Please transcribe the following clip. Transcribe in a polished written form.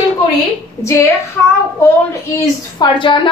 করি যে how old is Farzana?